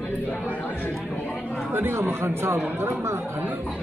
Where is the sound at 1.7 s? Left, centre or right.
Right.